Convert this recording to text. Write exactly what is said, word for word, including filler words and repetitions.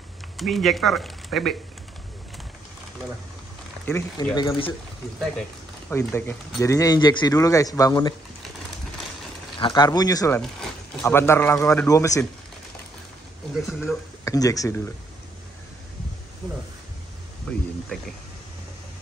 Ini injektor T B. Mana? Ini ini ya. Pegang bisu. Intake. Oh, intake ya. Jadinya injeksi dulu guys, bangun nih. Karbu nyusulan. Apa ntar langsung ada dua mesin? Injeksi dulu. Injeksi dulu. Oh, intake ya.